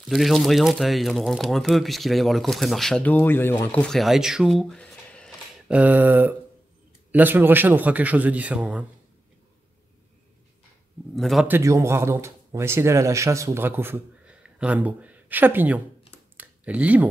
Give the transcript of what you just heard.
De Légende Brillante, hein, il y en aura encore un peu, puisqu'il va y avoir le coffret Marshadow, il va y avoir un coffret Raichu. La semaine prochaine, on fera quelque chose de différent. Hein. On verra peut-être du Ombre Ardente. On va essayer d'aller à la chasse au Dracaufeu. Rainbow. Chapignon. Limon.